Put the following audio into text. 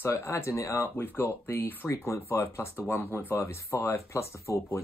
So adding it up, we've got the 3.5 plus the 1.5 is 5, plus the 4.6.